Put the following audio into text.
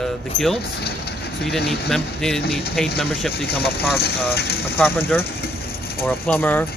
The guilds, so you didn't need paid membership to become a carpenter or a plumber.